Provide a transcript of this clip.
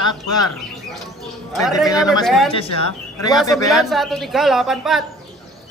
Akbar. Ring Mas Buncis ya. Ring APBN 291384.